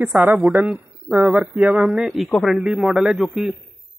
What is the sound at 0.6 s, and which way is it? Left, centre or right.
Speech, centre.